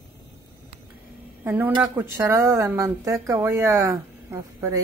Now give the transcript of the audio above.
En una cucharada de manteca voy a freír.